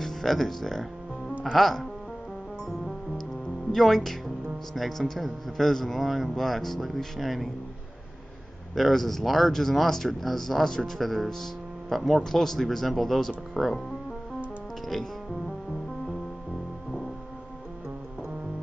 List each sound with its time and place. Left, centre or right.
0.0 s music: centre
1.4 s speech: centre
3.7 s speech: centre
8.7 s speech: centre
14.9 s music: centre